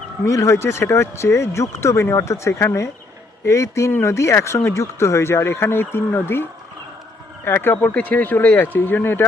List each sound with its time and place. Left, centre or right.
0.3 s speech: left